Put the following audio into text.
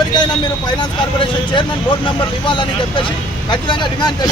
ఇప్పటికైనా మీరు finance corporation chairman, board మెంబర్లు ఇవ్వాలని చెప్పేసి ఖచ్చితంగా డిమాండ్.